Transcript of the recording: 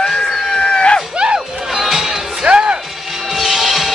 Yeah!